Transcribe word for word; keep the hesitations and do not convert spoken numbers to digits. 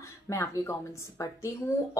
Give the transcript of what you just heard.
मैं आपके कमेंट्स पढ़ती हूँ।